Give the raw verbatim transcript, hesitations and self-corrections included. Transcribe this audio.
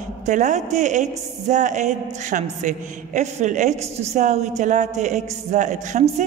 ثلاثة إكس زائد خمسة، f ال x تساوي ثلاثة إكس زائد خمسة.